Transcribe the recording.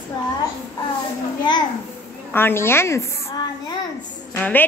Onion. Onions. Onions. Very.